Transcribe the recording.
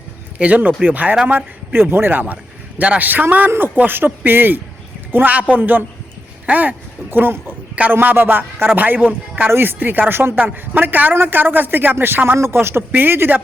এজন্য প্রিয় ভাইয়ের আমার, প্রিয় বোনেরা আমার, যারা সামান্য কষ্ট পেয়েই কোনো আপনজন, হ্যাঁ, কোনো কারো মা বাবা, কারো ভাই বোন, কারো স্ত্রী, কারো সন্তান, মানে কারো না কারো কাছ থেকে আপনি সামান্য কষ্ট পেয়ে যদি